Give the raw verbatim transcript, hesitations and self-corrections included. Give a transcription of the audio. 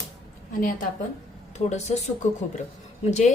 आणि आता आपण थोडंसं सुकं खोबरं, म्हणजे.